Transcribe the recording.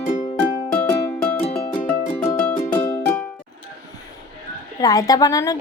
রায়তা বানানোর।